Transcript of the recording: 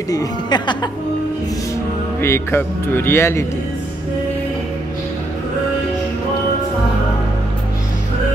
Wake up to reality.